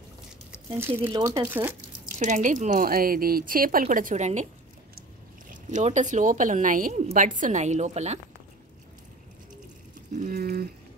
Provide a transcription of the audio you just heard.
Friends ఇది lotus చూడండి, ఇది చేపలు కూడా చూడండి, లోటస్ లోపల ఉన్నాయి, బడ్స్ ఉన్నాయి లోపల.